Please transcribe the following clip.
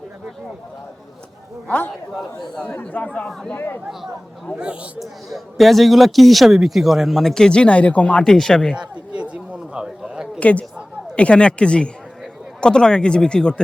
পেঁয়াজ এগুলা কি হিসাবে বিক্রি করেন, মানে কেজি না এরকম আটি হিসাবে? কেজি। এখানে 1 কেজি কত টাকা কেজি বিক্রি করতে?